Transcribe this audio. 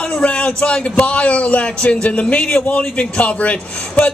Around trying to buy our elections, and the media won't even cover it. But